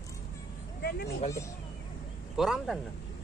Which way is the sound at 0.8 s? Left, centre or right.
Left.